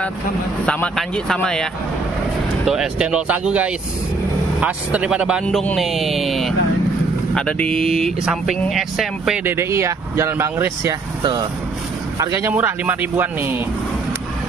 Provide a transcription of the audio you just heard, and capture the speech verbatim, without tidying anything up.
Sama kanji sama ya. Tuh es cendol sagu guys. Khas daripada Bandung nih. Ada di samping S M P D D I ya, Jalan Bangris ya. Tuh. Harganya murah, lima ribuan nih.